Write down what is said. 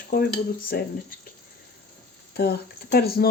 Вершкові будуть сирнички. Так, тепер знову.